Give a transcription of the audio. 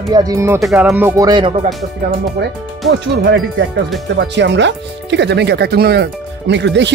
জিমনো থেকে আরম্ভ করে নটো ক্যাকটাস থেকে আরম্ভ করে প্রচুর ভ্যারাইটির ক্যাকটাস দেখতে পাচ্ছি আমরা, ঠিক আছে। আমি ক্যাকটাসগুলো আমি একটু দেখি।